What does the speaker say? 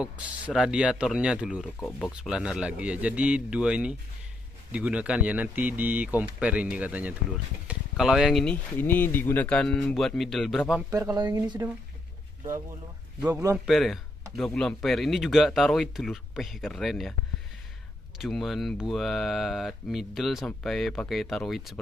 Box radiatornya dulur, kok box planar lagi ya. Jadi dua ini digunakan ya, nanti di compare ini katanya dulur. Kalau yang ini digunakan buat middle. Berapa ampere kalau yang ini sudah, Bang? 20. 20 ampere ya. 20 ampere. Ini juga taroid dulur. Peh, keren ya. Cuman buat middle sampai pakai taroid.